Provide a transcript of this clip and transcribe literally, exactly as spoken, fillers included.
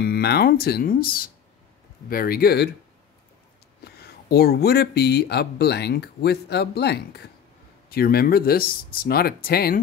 Mountains. Very good. Or would it be a blank with a blank? Do you remember this? It's not a ten.